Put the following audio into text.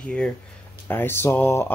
Here, I saw.